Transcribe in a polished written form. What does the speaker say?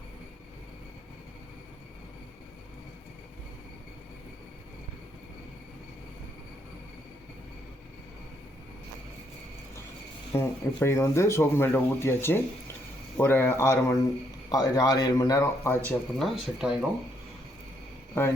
இப்போ இது வந்து சோப்பு மெல்ட்டை ஊற்றியாச்சு. ஒரு 6-7 மணி நேரம் ஆச்சு அப்படின்னா செட் ஆகிடும்.